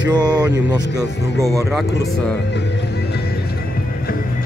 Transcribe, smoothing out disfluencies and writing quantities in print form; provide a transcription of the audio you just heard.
Еще немножко с другого ракурса.